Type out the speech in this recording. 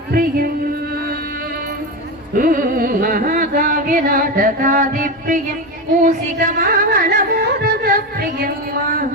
ప్రియం మహాకావ్యనాటకాది ప్రియం మూసిక వాహన మోదక ప్రియం.